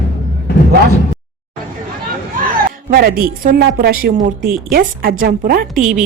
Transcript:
ರಾಷ್ಟ್ರ ವರದಿ Solapur Shivamurthy, S Ajjampura, TV.